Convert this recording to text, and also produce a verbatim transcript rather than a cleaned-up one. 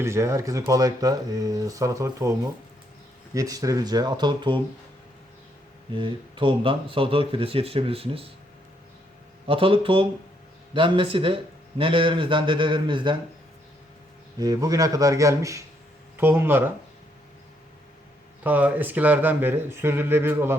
Herkesin kolaylıkla e, salatalık tohumu yetiştirebileceği, atalık tohum e, tohumdan salatalık fidesi yetiştirebilirsiniz. Atalık tohum denmesi de nenelerimizden, dedelerimizden e, bugüne kadar gelmiş tohumlara ta eskilerden beri sürdürülebilir olan.